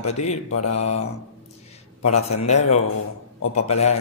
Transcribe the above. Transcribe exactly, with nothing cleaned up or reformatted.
Competir, para, para ascender o, o para pelear.